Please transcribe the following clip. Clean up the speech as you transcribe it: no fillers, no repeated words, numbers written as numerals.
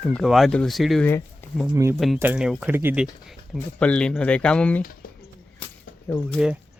કેમ કે વાદળું સીડ્યું છે, મમ્મી બંતલને એવું ખડકી દે, કેમ કે પલ્લી ન થાય કા મમ્મી? એવું છે.